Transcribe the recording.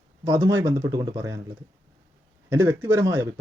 അപ്പോൾ അതുമായി ബന്ധപ്പെട്ടുകൊണ്ട് പറയാനുള്ളത്, എന്റെ വ്യക്തിപരമായ അഭിപ്രായം.